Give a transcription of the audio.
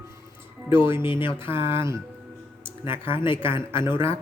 โดยมีแนวทาง นะคะในการอนุรักษ์